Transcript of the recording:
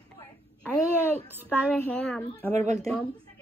I ate spider ham. A ver, voltea. Mom.